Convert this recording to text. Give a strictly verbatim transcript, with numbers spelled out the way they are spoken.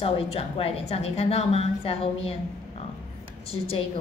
稍微转过来一点，这样可以看到吗？在后面啊，是这个。